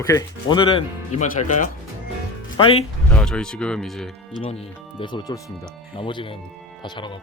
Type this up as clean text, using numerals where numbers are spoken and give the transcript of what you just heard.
오케이, 오늘은 이만 잘까요? Bye! 자, 저희 지금 이제 인원이 넷으로 쫄습니다. 나머지는 다 자러 가고.